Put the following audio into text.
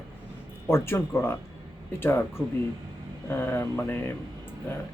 অর্জন করা এটা খুবই মানে।